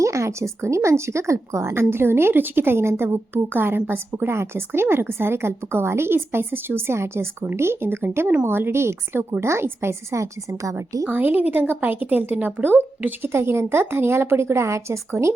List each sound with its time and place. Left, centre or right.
0.0 s a woman's voice: right
11.1 s a woman's voice: right
13.2 s a woman's voice: right